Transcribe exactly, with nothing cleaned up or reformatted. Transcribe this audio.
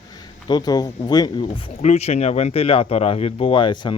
Тут ви- включення вентилятора відбувається.